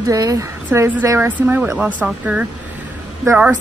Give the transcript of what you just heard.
Today's the day where I see my weight loss doctor. There are